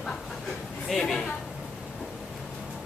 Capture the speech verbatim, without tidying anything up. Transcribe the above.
Maybe.